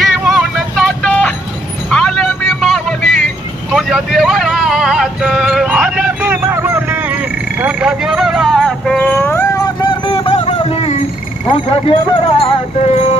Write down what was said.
घेऊन ताट आले मी मावली तुझ्या देवळात. आले मी मावली तुझ्या देवळात, आले मी मावली तुझ्या देवळात.